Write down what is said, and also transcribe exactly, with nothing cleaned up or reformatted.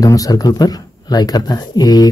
दोनों सर्कल पर लाई करता है। ए।